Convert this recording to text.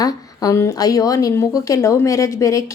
ಅಯ್ಯೋ, ನಿನ್ನ ಮುಖಕ್ಕೆ ಲವ್ ಮ್ಯಾರೇಜ್ ಬೇರೆ.